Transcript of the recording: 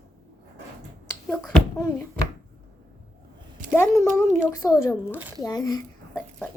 Yok, olmuyor. Ben mi malım yoksa hocam mı? Yani.